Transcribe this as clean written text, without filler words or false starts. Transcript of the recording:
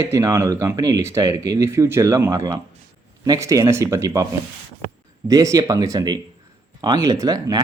400 company லிஸ்ட்டாக இருக்குது. இது ஃப்யூச்சரில் மாறலாம். நெக்ஸ்ட் என்எஸ்சி பற்றி பார்ப்போம். தேசிய பங்குச்சந்தை, ஆங்கிலத்தில்.